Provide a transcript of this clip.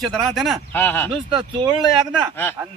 राहते ना, हा हा नुसतं चोळलं एकदा. हा. आणि.